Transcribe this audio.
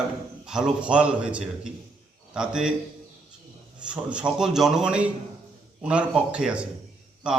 ভালো ফল হয়েছে আর কি, তাতে সকল জনগণই ওনার পক্ষে আছে।